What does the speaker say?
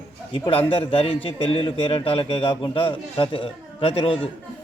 ఇప్పుడు అందరు ధరించి పెళ్ళిళ్ళు పేరంటాలకే కాకుండా ప్రతిరోజు.